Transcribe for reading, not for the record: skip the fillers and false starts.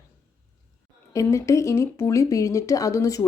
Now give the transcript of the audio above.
എന്നിട്ട് ഇനി പുളി പിഴിഞ്ഞിട്ട് അതൊന്ന്